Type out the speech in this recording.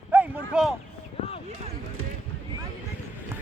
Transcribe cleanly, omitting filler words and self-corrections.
এই মূর্খ।